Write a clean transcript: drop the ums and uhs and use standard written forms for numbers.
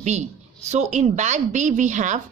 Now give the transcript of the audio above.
B. So in bag B we have